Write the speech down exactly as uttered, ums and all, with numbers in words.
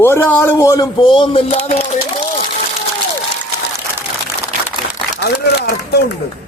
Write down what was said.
ഒരാൾ പോലും പോകുന്നില്ല എന്ന് പറയുമ്പോ അതിനൊരു അർത്ഥമുണ്ട്.